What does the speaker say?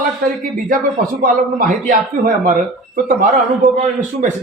તરીકે બીજા કોઈ પશુપાલકને માહિતી આપવી હોય અમારે, તો તમારા અનુભવ પ્રમાણે શું મેસેજ?